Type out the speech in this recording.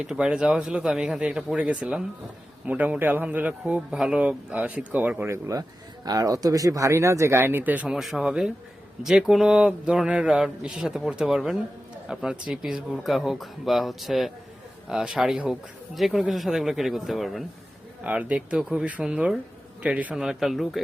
একটু বাইরে যাওয়া হয়েছিল, তো আমি এখান থেকে একটা পরে গেছিলাম। মোটামুটি আলহামদুলিল্লাহ খুব ভালো শীত কভার করে এগুলা। আর অত বেশি ভারী না যে গায়ে নিতে সমস্যা হবে। যে কোনো ধরনের ইসের সাথে পড়তে পারবেন। আপনার থ্রি পিস বুরকা হোক বা হচ্ছে শাড়ি হোক, যে কোনো কিছুর সাথে এগুলো ক্যারি করতে পারবেন। আর দেখতেও খুবই সুন্দর, ট্রেডিশনাল একটা লুক।